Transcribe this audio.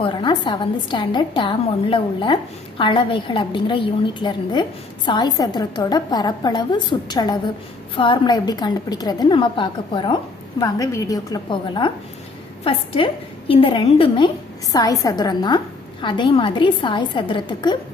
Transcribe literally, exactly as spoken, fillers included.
போகிறோன்னா seventh standard term ஒன்றில் உள்ள அளவைகள் அப்படிங்கிற யூனிட்லேருந்து சாய் சதுரத்தோட பரப்பளவு, சுற்றளவு ஃபார்முலா எப்படி கண்டுபிடிக்கிறதுன்னு நம்ம பார்க்க போகிறோம். வாங்க, வீடியோக்குள்ளே போகலாம். ஃபஸ்ட்டு இந்த ரெண்டுமே சாய் சதுரம் தான். அதே மாதிரி சாய் சதுரத்துக்கு.